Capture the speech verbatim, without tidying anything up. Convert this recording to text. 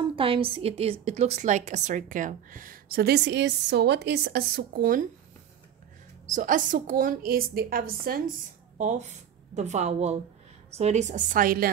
Sometimes it is it looks like a circle. So this is, so what is a sukun? So a sukun is the absence of the vowel. So it is a silent.